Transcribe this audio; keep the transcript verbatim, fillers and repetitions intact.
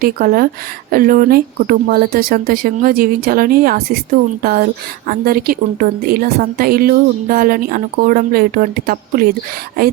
కలలోనే కుటుంబాలతో సంతోషంగా జీవించాలని ఆశిస్తూ ఉంటారు. అందరికీ ఉంటుంది. ఇలా సొంత ఇల్లు ఉండాలని అనుకోవడంలో ఎటువంటి తప్పు లేదు. అయితే.